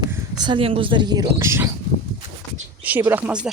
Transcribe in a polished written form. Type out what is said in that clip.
Salyangozlar yer o akşam. Bir şey bırakmazlar.